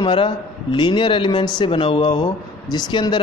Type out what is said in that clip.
हमारा linear elements से बना हुआ हो, जिसके अंदर।